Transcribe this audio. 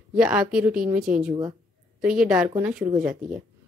या आपकी रूटीन में चेंज हुआ तो ये डार्क होना शुरू हो जाती है।